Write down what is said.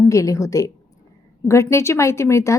गेले होते. घटनेची माहिती मिळताच.